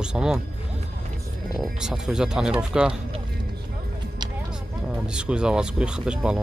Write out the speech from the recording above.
Сомон. 100% тонировка, дискои заводской худаш, балон.